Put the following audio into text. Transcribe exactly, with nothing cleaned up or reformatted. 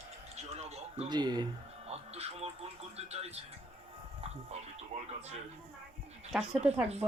জি। আত্মসমর্পণ করতে চাইছে। আমি তোমার কাছে কার সাথে থাকবো?